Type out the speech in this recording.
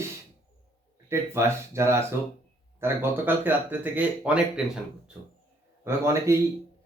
TET pass যারা আছো তারা গতকালকে রাত্রে থেকে অনেক টেনশন করছো। আমাকে অনেকেই